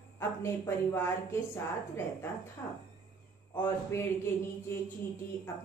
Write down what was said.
अपने परिवार के साथ रहता था और पेड़ के नीचे चींटी।